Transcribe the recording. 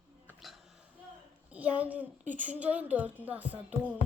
Yani 3. ayın 4'ünde aslında doğum.